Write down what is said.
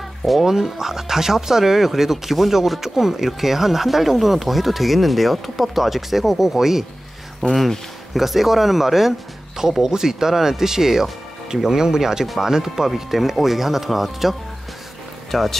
다시 합사를 그래도 기본적으로 조금 이렇게 한 달 정도는 더 해도 되겠는데요. 톱밥도 아직 새 거고 거의. 그러니까 새 거라는 말은 더 먹을 수 있다라는 뜻이에요. 지금 영양분이 아직 많은 톱밥이기 때문에. 여기 하나 더 나왔죠? 자,